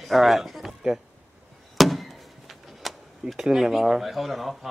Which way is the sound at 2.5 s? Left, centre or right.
Centre.